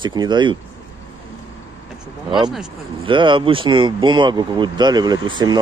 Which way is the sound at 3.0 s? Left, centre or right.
Right.